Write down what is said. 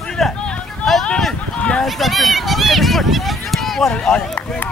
See that? Anthony. Yes, Anthony. Look at the switch. What a, oh, yeah.